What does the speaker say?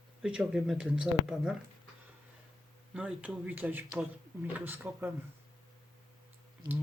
Wyciągniemy ten cały panel. No i tu widać pod mikroskopem.